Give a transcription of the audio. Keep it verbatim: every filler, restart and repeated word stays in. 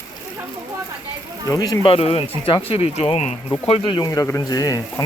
여기 신발은 진짜 확실히 좀 local들용이라 그런지.